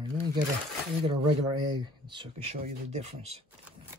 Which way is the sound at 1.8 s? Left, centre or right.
Centre.